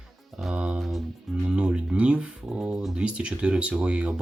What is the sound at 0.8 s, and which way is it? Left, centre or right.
Music, centre.